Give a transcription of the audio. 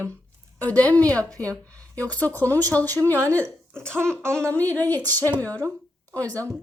Ödev mi yapayım? Yoksa konu mu çalışayım? Yani tam anlamıyla yetişemiyorum. O yüzden.